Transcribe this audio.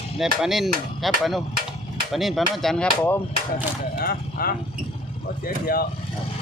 ได้ปลานิ่นครับปลานุปลานิ่นปลานวลจันทร์ครับผม อ่ะอ่ะ เสียเดียว